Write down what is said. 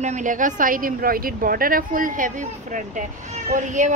मिलेगा, side embroidered border है, full heavy front है। और ये।